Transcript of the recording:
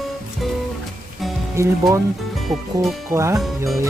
일본 후쿠오카 여행.